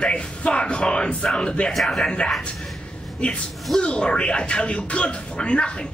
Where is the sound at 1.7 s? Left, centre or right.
Centre.